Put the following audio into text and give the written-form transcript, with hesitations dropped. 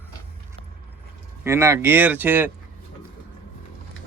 એના ગેર છે.